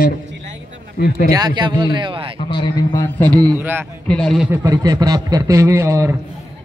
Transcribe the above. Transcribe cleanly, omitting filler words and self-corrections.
इस तरह क्या क्या बोल रहे हो भाई? हमारे मेहमान सभी खिलाड़ियों से परिचय प्राप्त करते हुए और।